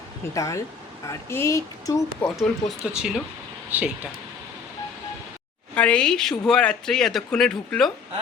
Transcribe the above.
ডাল আর একটু পটল পোস্ত ছিল সেইটা। আর এই শুভ আর রাত্রেই এতক্ষণে ঢুকলো।